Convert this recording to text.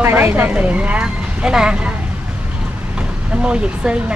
Đây đây đây. Đây nè. Nam mô Dược Sư nè.